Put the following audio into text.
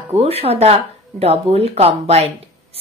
সদা double combined.